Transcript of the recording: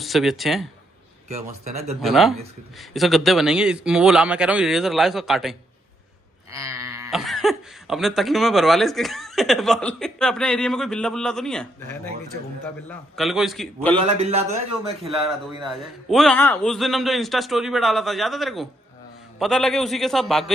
उससे भी अच्छे हैं। क्या मस्त है ना गद्दे है ना? इसका गद्दे बनेंगे। वो ला, मैं कह रहा हूँ रेजर ला, इसका काटें। अपने तकियों में भरवा ले इसके बाल। अपने एरिया में कोई बिल्ला बुल्ला तो नहीं है? है ना, नीचे घूमता बिल्ला। कल को इसकी कल वाला बिल्ला तो है जो मैं खिला रहा था, वही ना आ जाए। वो हाँ, उस दिन हम जो इंस्टा स्टोरी पे डाला था, याद है तेरे को? पता लगे उसी के साथ भाग गई।